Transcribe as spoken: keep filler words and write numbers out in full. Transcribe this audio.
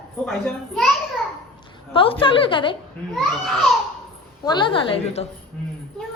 हो खायचं ना. पाऊस चालू आहे का रे? ओला झालाय तो. हम्म.